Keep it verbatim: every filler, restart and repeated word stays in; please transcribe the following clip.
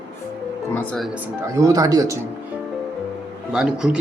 그만 써야겠습니다. 요 다리가 지금 많이 굵기.